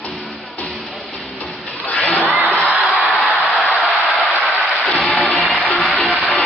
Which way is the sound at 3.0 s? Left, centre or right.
Left.